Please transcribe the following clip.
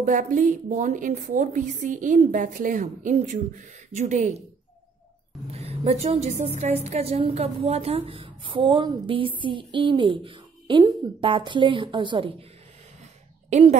Probably born in 4 BC in Bethlehem in Judea. बच्चों, Jesus Christ का जन्म कब हुआ था? 4 BCE में, इन।